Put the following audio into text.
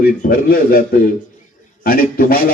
भरलं जातं आणि तुम्हाला.